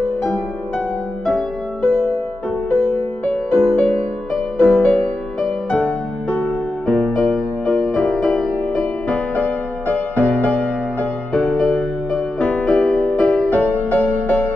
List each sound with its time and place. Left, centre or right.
1.8 s music: centre
5.8 s music: left
6.9 s music: centre; by 10.3 s left
11.5 s music: centre
12.4 s music: centre
13.5 s music: left